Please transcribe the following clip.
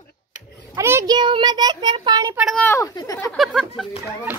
अरे गेहूं में देख तेरे पानी पड़ गो।